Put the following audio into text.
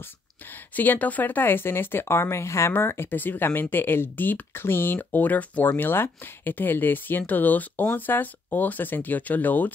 Siguiente oferta es en este Arm & Hammer, específicamente el Deep Clean Odor Formula. Este es el de 102 onzas o 68 loads.